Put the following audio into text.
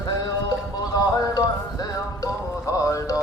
세음보살 관세음보살.